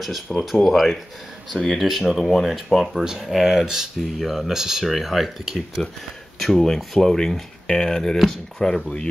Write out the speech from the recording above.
Inches for the tool height. So the addition of the 1-inch bumpers adds the necessary height to keep the tooling floating, and it is incredibly